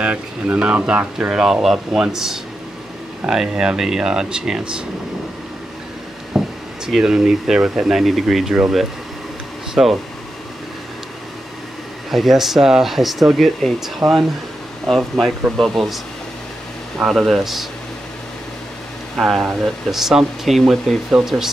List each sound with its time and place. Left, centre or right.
0.0 s speech: right
1.3 s speech: centre
6.4 s a sound: centre
6.9 s speech: centre
9.8 s speech: centre
12.1 s speech: centre
17.0 s speech: centre
19.1 s speech: centre